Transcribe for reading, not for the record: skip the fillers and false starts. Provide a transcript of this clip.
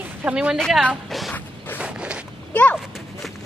Tell me when to go. Go.